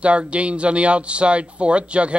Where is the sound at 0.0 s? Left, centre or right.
Right.